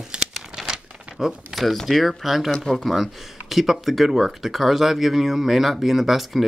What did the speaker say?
Oh, it says, Dear Primetime Pokemon, keep up the good work. The cards I've given you may not be in the best condition.